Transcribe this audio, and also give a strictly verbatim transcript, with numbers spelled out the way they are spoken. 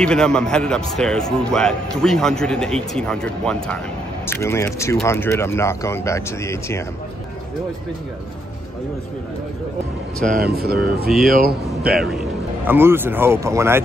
Leaving them, I'm headed upstairs, roulette, three hundred and eighteen hundred one time. We only have two hundred. I'm not going back to the A T M. Time for the reveal, buried. I'm losing hope, but when I